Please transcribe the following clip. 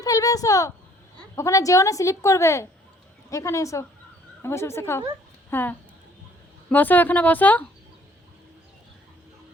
ফেলবে, এসো। ওখানে যেও না, স্লিপ করবে। এখানে এসো, বসে বসে খাও। হ্যাঁ, বসো, এখানে বসো।